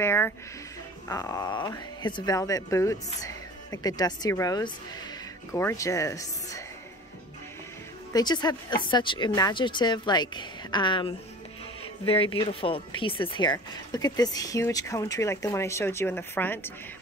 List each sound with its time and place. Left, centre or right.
0.0 s speech: centre
8.1 s speech: centre